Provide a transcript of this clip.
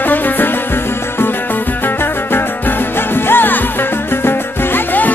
(no speech)